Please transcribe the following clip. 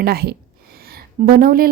आहे. बनवलेला.